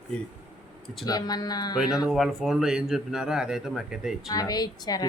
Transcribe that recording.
ఇది ఇచ్చినారు. ఏమన్నా పోయినందుకు వాళ్ళ ఫోన్లో ఏం చెప్పినారో అదైతే మాకైతే ఇచ్చినారు. అవే ఇచ్చారు.